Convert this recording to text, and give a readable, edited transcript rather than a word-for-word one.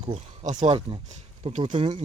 Асфальтну. Тобто це.